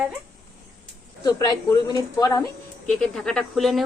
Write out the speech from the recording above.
তো প্রায় 20 মিনিট পর আমি কেকের ঢাকাটা খুলে নেব।